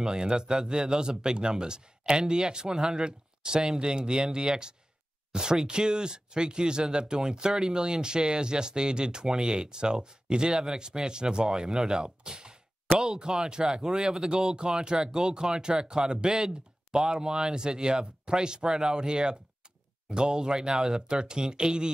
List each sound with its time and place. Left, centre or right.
0.0 s speech: right
12.2 s a sound: right
13.0 s speech: right
21.1 s speech: right